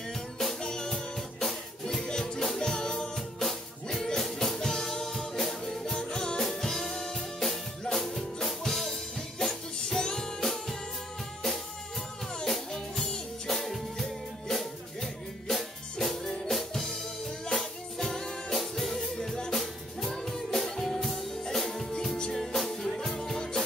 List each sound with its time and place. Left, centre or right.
0.1 s music: centre
0.6 s music: centre
12.4 s music: centre